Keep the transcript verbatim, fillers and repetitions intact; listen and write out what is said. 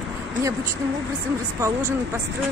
Необычным образом расположен и построен.